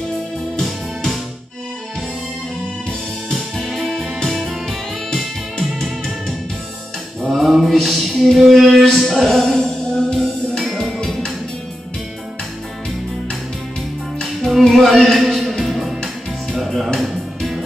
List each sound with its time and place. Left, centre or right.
0.7 s music: centre
3.7 s music: centre
4.6 s music: centre
7.2 s a sound: centre
9.2 s music: centre
9.6 s music: left
10.1 s music: centre
14.4 s music: centre